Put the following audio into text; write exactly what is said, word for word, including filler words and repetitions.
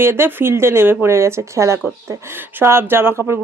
বেঁধে ফিল্ডে নেমে পড়ে গেছে খেলা করতে। সব জামা কাপড়।